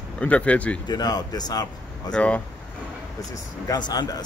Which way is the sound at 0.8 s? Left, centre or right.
Left.